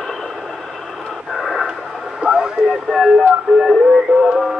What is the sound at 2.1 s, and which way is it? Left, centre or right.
Radio, centre.